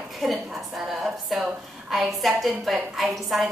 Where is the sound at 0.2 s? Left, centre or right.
Centre.